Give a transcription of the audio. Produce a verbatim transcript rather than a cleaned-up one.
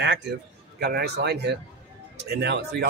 Active, got a nice line hit, and now at three dollars.